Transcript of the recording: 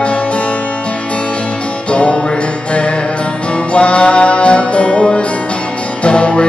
Don't remember why, boys. Don't.